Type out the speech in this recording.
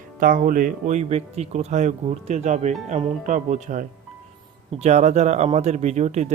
তাহলে ওই ব্যক্তি কোথায় ঘুরতে যাবে এমনটা বোঝায়। যারা যারা আমাদের ভিডিওটি।